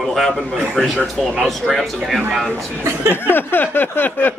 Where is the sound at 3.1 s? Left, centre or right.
Left.